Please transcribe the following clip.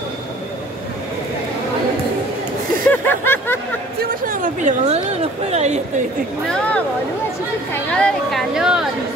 Sí, yo no respiro, cuando no juega ahí estoy. No, boluda, yo estoy cagada de calor.